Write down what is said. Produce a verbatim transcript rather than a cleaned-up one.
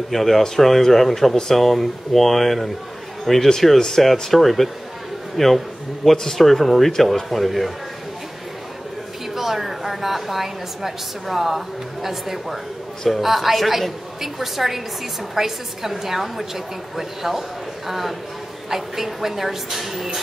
You know, the Australians are having trouble selling wine, and I mean, you just hear this sad story, but, you know, what's the story from a retailer's point of view? People are, are not buying as much Syrah as they were. So uh, I, I think we're starting to see some prices come down, which I think would help. Um, I think when there's the